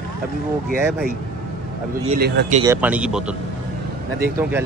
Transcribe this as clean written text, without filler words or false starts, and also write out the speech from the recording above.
अभी वो गया है भाई, अभी तो ये ले रख के गया पानी की बोतल, मैं देखता हूँ क्या।